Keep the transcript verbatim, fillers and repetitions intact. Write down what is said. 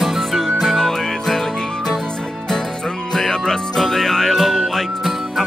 Soon, me boys, they'll heave into sight. Soon be abreast of the Isle of Wight.